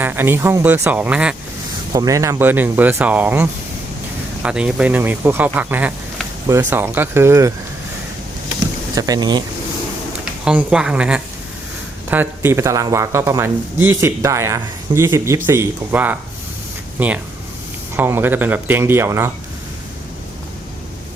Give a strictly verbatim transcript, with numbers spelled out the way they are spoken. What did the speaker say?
อ่ะอันนี้ห้องเบอร์สองนะฮะ ผมแนะนำเบอร์หนึ่งเบอร์สอง อ่ะตรงนี้เบอร์หนึ่งมีผู้เข้าพักนะฮะ เบอร์สองก็คือ จะเป็นอย่างนี้ ห้องกว้างนะฮะ ถ้าตีเป็นตารางวาก็ประมาณ ยี่สิบ ได้อะยี่สิบ ยี่สิบสี่ ผมว่า เนี่ย ห้องมันก็จะเป็นแบบเตียงเดี่ยวเนาะ